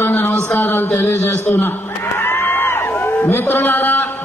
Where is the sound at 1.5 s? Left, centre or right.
Left.